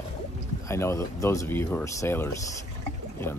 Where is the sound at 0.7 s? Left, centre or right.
Centre.